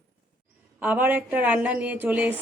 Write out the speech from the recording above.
আবার একটা রান্না নিয়ে চলে।